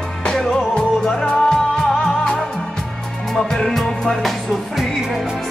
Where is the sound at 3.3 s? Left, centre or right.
Centre.